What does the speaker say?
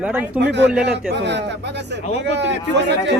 Madam, तुम्ही बोललेल्या त्या तुम्ही. बघा सर.